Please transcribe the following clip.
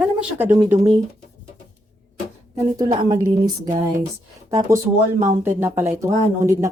Wala naman siya kadumi-dumi. Ganito lang ang maglinis, guys. Tapos wall mounted na pala ito ha. No need na.